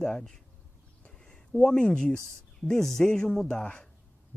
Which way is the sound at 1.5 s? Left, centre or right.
Centre.